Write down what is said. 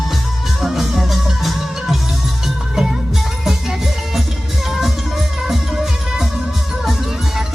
ว่าไงจ๊ะ รักน้องจริงอย่าทิ้งน้องนะพี่นะพูดจริงและ